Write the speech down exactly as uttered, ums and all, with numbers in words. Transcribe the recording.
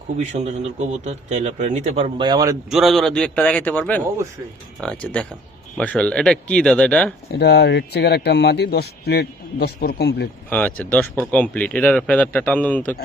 খুবই সুন্দর সুন্দর কবুতর, চাইলে আপনারা নিতে পারবেন। ভাই, আমার জোড়া জোড়া দুই একটা দেখাইতে পারবেন? অবশ্যই। আচ্ছা, দেখান। মাশাআল্লাহ, এটা কি দাদা এটা? এটা রেড চেকার একটা মাদি, দশ প্লেট, দশ পর কমপ্লিট। আচ্ছা, দশ পর কমপ্লিট। এটার ফেদারটা টান দেন তো।